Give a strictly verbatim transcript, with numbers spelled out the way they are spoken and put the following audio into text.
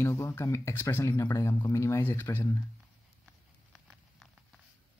तीनों को का एक्सप्रेशन लिखना पड़ेगा हमको, मिनिमाइज एक्सप्रेशन।